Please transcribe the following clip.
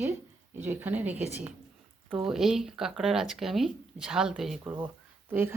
এই যে এখানে রেখেছি। তো এই কাঁকড়ার আজকে আমি ঝাল তৈরি করব। তো এখানে।